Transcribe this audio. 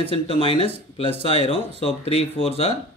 Into minus plus ஆயிரும். So 3 4 are.